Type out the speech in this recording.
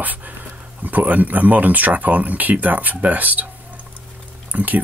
And put a modern strap on and keep that for best. And keep